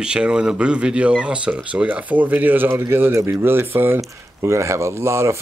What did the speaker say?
Channel and a Boo video also. So we got 4 videos all together. They'll be really fun. We're going to have a lot of